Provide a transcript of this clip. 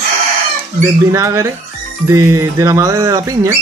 Del vinagre de la madera de la piña.